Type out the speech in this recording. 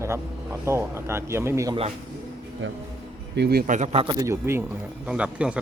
นะครับ ออโต้อาการเกียร์ไม่มีกำลัง นะครับ วิ่งวิ่งไปสักพักก็จะหยุดวิ่งนะครับต้องดับเครื่อง